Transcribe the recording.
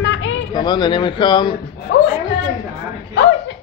Come on then, in we come. Oh, oh.